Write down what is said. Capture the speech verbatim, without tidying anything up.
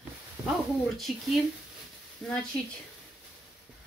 Огурчики, значить,